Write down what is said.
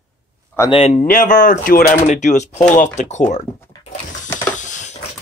And then never do what I'm going to do is pull off the cord.